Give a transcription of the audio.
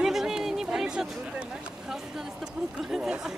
Не пречат. Да не стъпалка.